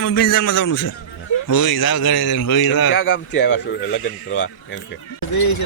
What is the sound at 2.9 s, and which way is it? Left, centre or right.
Speech, left.